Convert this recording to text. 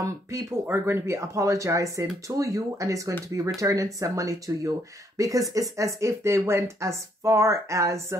People are going to be apologizing to you and it's going to be returning some money to you because it's as if they went as far as